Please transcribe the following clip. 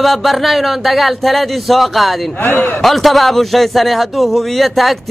Tababarnaynoon dagaal taladii soo qaadin, ol tabaabushaysanay hadduu hubiyo taagti.